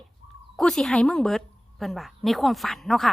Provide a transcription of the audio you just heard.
กูสิให้มึงเบิดเพิ่นว่าในความฝันเนาะค่ะ